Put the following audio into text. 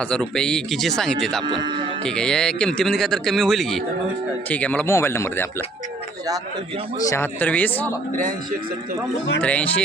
हजार रुपये एकीचे सांगितलेत आपण. ठीक आहे, या किमतीमध्ये काय तर कमी होईल की? ठीक आहे, मला मोबाईल नंबर द्या आपला. 7620. 83.